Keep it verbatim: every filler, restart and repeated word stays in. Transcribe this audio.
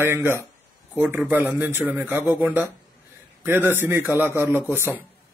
సాయంగా కోటి రూపాయలు అందించడమే కాకోకుండా పేద సినీ కళాకారుల కోసం.